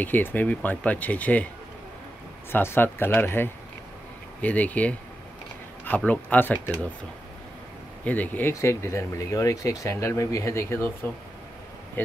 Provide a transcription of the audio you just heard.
देखिए इसमें भी 5-5 6-6 7-7 कलर है। ये देखिए आप लोग आ सकते हैं दोस्तों। ये देखिए एक से एक डिज़ाइन मिलेगी और एक से एक सैंडल में भी है। देखिए दोस्तों। ये।